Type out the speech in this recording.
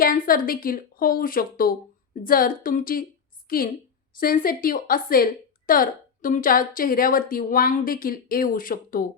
Cancer देखील होऊ शकतो. जर तुमची स्किन सेन्सिटिव्ह असेल तर तुमच्या चेहऱ्यावरती वांग देखील येऊ शकतो.